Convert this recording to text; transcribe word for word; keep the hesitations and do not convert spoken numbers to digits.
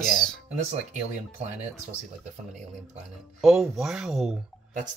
Yeah, and this is like Alien Planet. It's supposed to be like the from an alien planet. Oh wow. That's